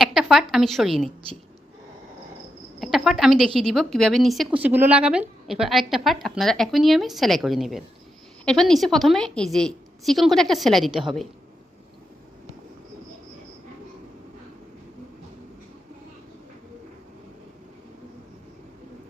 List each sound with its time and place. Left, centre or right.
0.0 s a woman's voice: centre
2.8 s a woman's voice: centre